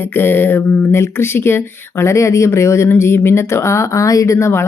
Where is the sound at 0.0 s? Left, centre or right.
Left.